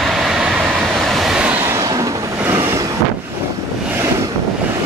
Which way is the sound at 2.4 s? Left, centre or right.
Right.